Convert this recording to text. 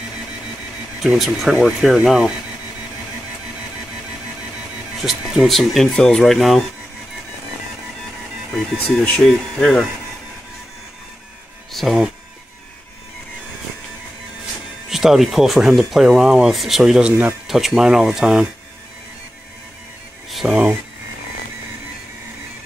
Doing some print work here now. Just doing some infills right now. Where you can see the shape here. So just thought it'd be cool for him to play around with so he doesn't have to touch mine all the time. So.